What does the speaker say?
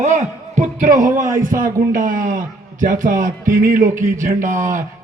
पुत्र व्हावा ऐसा गुंडा, ज्याचा तिन्ही लोकी झेंडा.